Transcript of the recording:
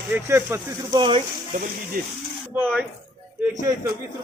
135 रुपये, डबल बीजे रुपये, 126.